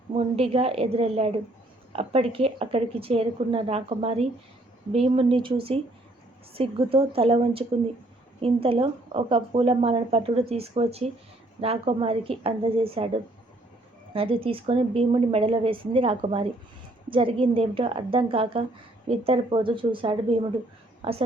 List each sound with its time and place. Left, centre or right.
0.1 s speech: right
14.1 s speech: right